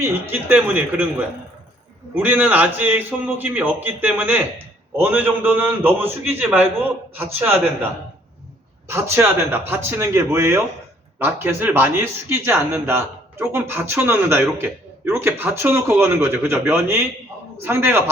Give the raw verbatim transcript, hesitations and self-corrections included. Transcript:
있기 때문에 그런 거야. 우리는 아직 손목 힘이 없기 때문에 어느 정도는 너무 숙이지 말고 받쳐야 된다. 받쳐야 된다. 받치는 게 뭐예요? 라켓을 많이 숙이지 않는다. 조금 받쳐놓는다. 이렇게. 이렇게 받쳐놓고 거는 거죠. 그죠? 면이 상대가.